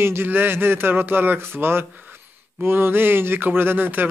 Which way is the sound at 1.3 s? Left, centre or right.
Right.